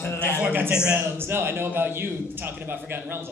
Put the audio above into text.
The Forgotten Realms. No, I know about you talking about Forgotten Realms.